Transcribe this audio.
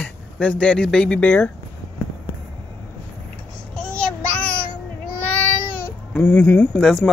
That's Daddy's baby bear. Mm-hmm. That's my